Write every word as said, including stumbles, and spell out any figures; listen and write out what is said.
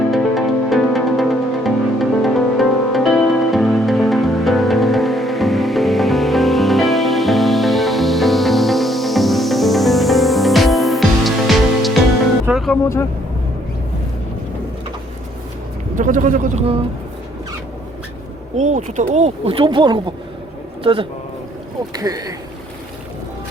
잘 가, 뭐, 잘. 잠깐, 잠깐, 잠깐, 잠깐. 오, 좋다. 오, 점프하는 거 봐. 자, 자. 오케이.